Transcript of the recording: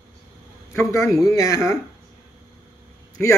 Không cho ngủ trong nhà hả? Bây giờ.